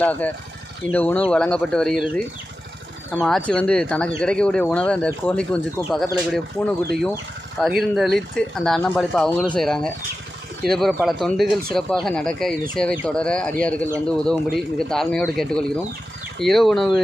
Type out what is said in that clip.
இந்த உணவு வழங்கப்பட்டு வருகிறது. நம்ம ஆட்சி வந்து தனக்கு கிடைக்கக்கூடிய உணவை அந்த கோழி குஞ்சுக்கும் பக்கத்தில் இருக்கக்கூடிய பூனைக்குட்டிக்கும் பகிர்ந்தளித்து அந்த அன்னம்பளிப்பை அவங்களும் செய்கிறாங்க. இதே போல் பல தொண்டுகள் சிறப்பாக நடக்க இந்த சேவை தொடர அடியார்கள் வந்து உதவும்படி மிக தாழ்மையோடு கேட்டுக்கொள்கிறோம். இரவு உணவு.